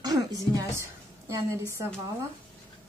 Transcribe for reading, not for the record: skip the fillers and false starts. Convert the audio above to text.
Извиняюсь, я нарисовала.